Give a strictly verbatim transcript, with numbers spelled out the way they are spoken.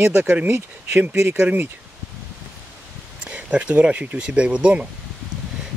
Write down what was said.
Не докормить, чем перекормить. Так что выращивайте у себя его дома.